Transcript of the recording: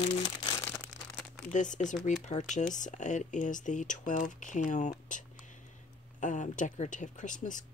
This is a repurchase. It is the 12 count decorative Christmas